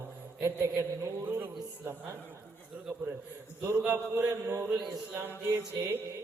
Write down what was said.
এর থেকে নুরুল ইসলাম, হ্যাঁ, দুর্গাপুরের নুরুল ইসলাম দিয়েছে।